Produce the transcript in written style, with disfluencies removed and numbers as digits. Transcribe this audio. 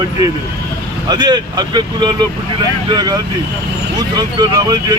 పనిచేయలేదు. అదే అగ్రకులాల్లో పుట్టిన ఇందిరాగాంధీ భూ సంస్కరణ అమలు చేసి.